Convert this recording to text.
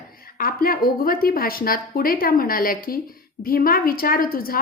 आपल्या ओघवती भाषणात पुढे त्या म्हणाल्या की, भीमा विचार तुझा.